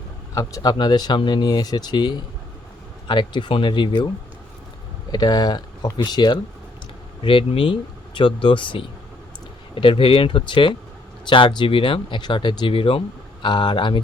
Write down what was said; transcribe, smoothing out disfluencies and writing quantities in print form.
আপনাদের সামনে নিয়ে এসেছি আরেকটি ফোনের রিভিউ। এটা official Redmi 14C। এটার ভেরিয়েন্ট হচ্ছে 4 GB RAM, 128 GB ROM. আর আমি